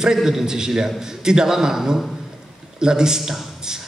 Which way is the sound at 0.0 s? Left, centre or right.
Centre.